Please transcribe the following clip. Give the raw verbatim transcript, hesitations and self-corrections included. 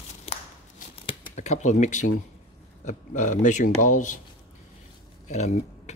A couple of mixing, uh, uh, measuring bowls, and a